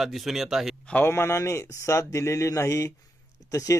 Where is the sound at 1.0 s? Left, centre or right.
Left.